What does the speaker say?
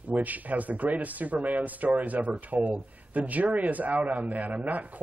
which has the greatest Superman stories ever told. The jury is out on that. I'm not